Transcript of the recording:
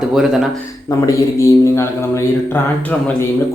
അതുപോലെ തന്നെ നമ്മുടെ ഈ ഒരു ഗെയിമിലും കാണുന്ന നമ്മൾ ഈ ഒരു ട്രാക്ടർ നമ്മളെ ഗെയിമിൽ.